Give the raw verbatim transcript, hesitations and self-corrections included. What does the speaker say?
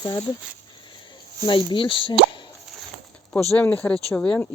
Себе найбільше поживних речовин.